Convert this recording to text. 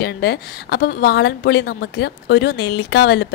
ഉണ്ട്. അപ്പം വാളൻപുളി നമുക്ക് ഒരു നെല്ലിക്ക.